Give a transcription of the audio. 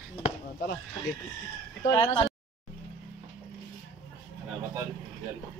Tara. Okay. Tol, nasa Salamat, tol. Yan.